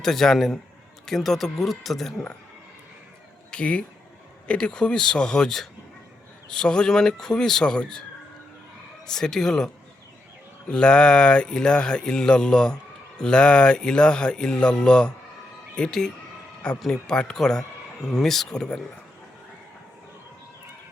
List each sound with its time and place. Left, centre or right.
0.0 s speech: centre
3.5 s speech: centre
9.0 s speech: centre
10.7 s speech: centre